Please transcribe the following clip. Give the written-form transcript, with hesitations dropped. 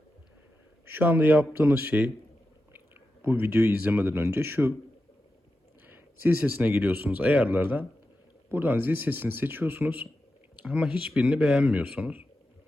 Şu anda yaptığınız şey, bu videoyu izlemeden önce şu. Zil sesine geliyorsunuz ayarlardan. Buradan zil sesini seçiyorsunuz ama hiçbirini beğenmiyorsunuz.